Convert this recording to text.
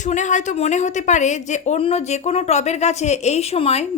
শুনে হয়তো মনে হতে পারে যে অন্য যে কোনো টবের গাছে এই সময়।